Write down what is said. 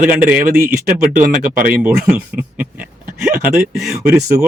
അത് കണ്ട് രേവതി ഇഷ്ടപ്പെട്ടു എന്നൊക്കെ പറയുമ്പോൾ അത് ഒരു സുഖം.